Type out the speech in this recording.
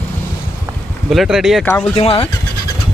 Bullet ready है, कहाँ बोलती हूँ वहाँ?